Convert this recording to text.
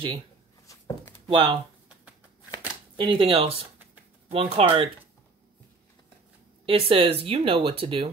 Wow. Anything else? One card. It says, you know what to do.